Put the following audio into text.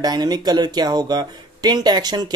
Dynamic colour क्या होगा, tint action.